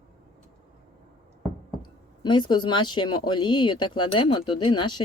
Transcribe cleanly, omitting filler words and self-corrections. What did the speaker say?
Миску змащуємо олією та кладемо туди наше